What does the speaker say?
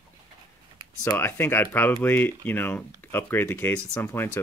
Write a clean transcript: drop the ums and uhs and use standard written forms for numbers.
So I think I'd probably, you know, upgrade the case at some point to